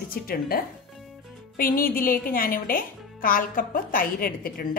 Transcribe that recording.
വെച്ചിട്ടുണ്ട്. അപ്പം ഇനി ഇതിലേക്ക് ഞാനിവിടെ 1/4 കപ്പ് തൈര് എടുത്തിട്ടുണ്ട്.